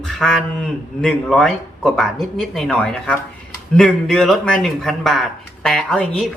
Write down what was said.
1,100 กว่าบาทนิดๆหน่อยๆนะครับ 1 เดือนลดมา 1,000 บาท แต่เอาอย่างนี้